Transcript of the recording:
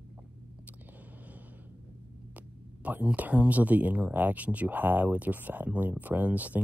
But in terms of the interactions you have with your family and friends,